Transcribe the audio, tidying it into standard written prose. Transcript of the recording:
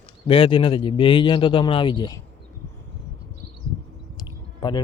બેહતી નથી, જે બેસી જાય ને તો હમણાં આવી જાય. પાડે.